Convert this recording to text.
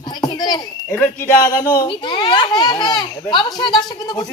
এবার কি ডা জানো? হ্যাঁ, অবশ্যই দর্শক কিন্তু।